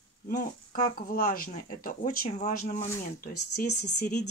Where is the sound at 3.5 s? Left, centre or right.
Left.